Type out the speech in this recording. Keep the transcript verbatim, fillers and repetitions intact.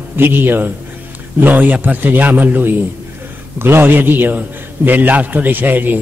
Di Dio. Noi apparteniamo a Lui. Gloria a Dio nell'alto dei cieli.